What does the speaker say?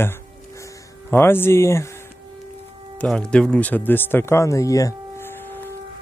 Азії. Так, дивлюся, де стакани є.